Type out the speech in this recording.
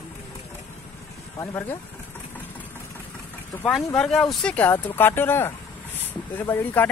पानी भर गया तो पानी भर गया, उससे क्या तो काटे रहा, जैसे बजड़ी काटे।